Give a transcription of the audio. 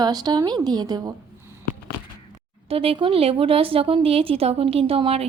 রসটা আমি দিয়ে দেব। তো দেখুন, লেবুর রস যখন দিয়েছি তখন কিন্তু আমার